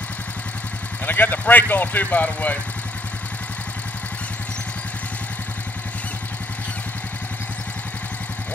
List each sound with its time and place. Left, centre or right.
1.0 s speech: left